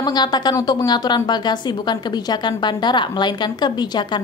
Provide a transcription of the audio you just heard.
Mengatakan untuk pengaturan bagasi bukan kebijakan bandara, melainkan kebijakan.